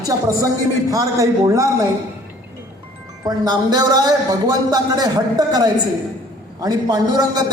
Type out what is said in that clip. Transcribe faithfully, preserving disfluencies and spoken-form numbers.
आजच्या प्रसंगी मी फार काही बोलणार नाही, पण नामदेवराय भगवंताकडे हट्ट करायचे आणि पांडुरंग.